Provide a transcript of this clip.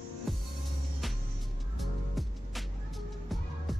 (no speech)